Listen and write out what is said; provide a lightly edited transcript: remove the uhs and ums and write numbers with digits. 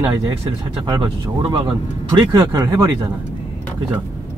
이제 엑셀을 살짝 밟아주죠. 오르막은 브레이크 역할을 해버리잖아. 그죠?